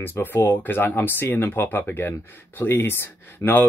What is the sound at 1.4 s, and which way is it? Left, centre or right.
Speech, left.